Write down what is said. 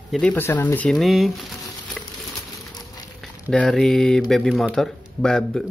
Jadi pesanan di sini dari Baby Motor,